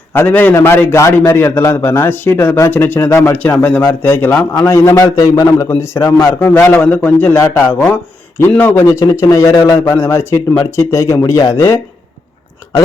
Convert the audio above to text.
அதுவே இந்த மாதிரி காடி மாதிரி இடத்துல வந்து பார்த்தீங்கன்னா ஷீட் வந்து பார்த்தீங்கன்னா சின்ன சின்னதாக மடித்து நம்ம இந்த மாதிரி தேய்க்கலாம். ஆனால் இந்த மாதிரி தேய்க்கும் போது நம்மளுக்கு கொஞ்சம் சிரமமாக இருக்கும், வேலை வந்து கொஞ்சம் லேட் ஆகும். இன்னும் கொஞ்சம் சின்ன சின்ன ஏரியாவில் வந்து பார்த்தீங்கன்னா இந்த மாதிரி சீட்டு மடித்து தேய்க்க முடியாது. அது.